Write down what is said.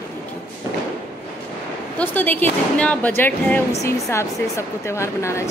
दोस्तों देखिए, जितना बजट है उसी हिसाब से सबको त्यौहार बनाना चाहिए।